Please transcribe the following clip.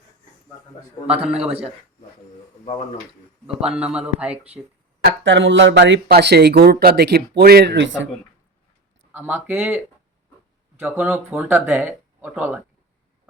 বাথানডাঙ্গা বাজার। বাবার নাম কি? বাবার নাম হলো ফায়েক শেখ। আক্তার মোল্লার বাড়ির পাশে এই গরুটা দেখি পড়ে রয়েছে। আমাকে যখন ও ফোনটা দেয় অটোওয়ালাকে।